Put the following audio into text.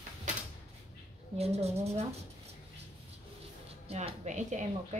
Dựng đường vuông góc. Rồi vẽ cho em một cái.